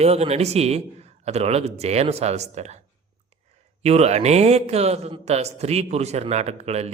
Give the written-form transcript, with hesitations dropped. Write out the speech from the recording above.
ಪ್ರಯೋಗ ನಡೆಸಿ ಅದರೊಳಗೆ ಜಯನು ಸಾಧಿಸ್ತಾರೆ. ಇವರು ಅನೇಕವಾದಂಥ ಸ್ತ್ರೀ ಪುರುಷರ ನಾಟಕಗಳಲ್ಲಿ.